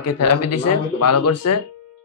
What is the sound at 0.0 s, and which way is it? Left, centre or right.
Speech, left.